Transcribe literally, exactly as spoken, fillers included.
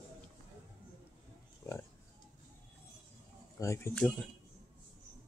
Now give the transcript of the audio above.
Đấy. Đấy, phía trước này.